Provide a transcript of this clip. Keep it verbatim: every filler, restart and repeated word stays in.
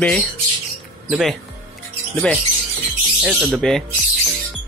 Dube. Dube. Dube. Ito, Dube.